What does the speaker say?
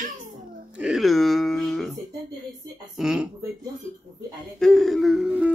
Hello. Il s'est intéressé à ce qui pouvait bien se trouver à l'intérieur. Hello.